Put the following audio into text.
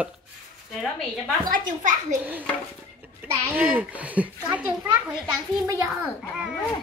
Để đó mì cho bác. Có trường phát hủy đạn. Có trường phát hủy đạn phim bây giờ.